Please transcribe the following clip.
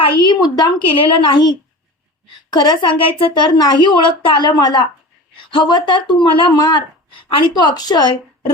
काहीही मुद्दाम केलेलं नाही. खरं सांगायचं तर नाही ओळखता आलं मला. हवं तर तू मला मार. आणि तो अक्षय.